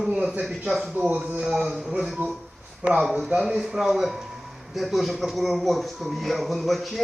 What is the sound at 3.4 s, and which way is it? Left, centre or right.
A man's voice, centre.